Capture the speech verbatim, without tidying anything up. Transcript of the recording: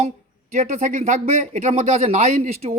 Tetracycline থাকবে, এটার মধ্যে আছে nine is to.